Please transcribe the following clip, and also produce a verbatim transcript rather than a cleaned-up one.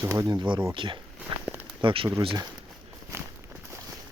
Сьогодні два роки. Так що, друзі,